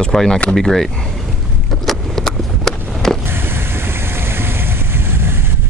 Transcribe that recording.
It's probably not going to be great.